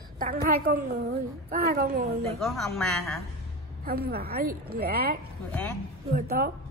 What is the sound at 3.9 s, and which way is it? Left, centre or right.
A woman's voice, right.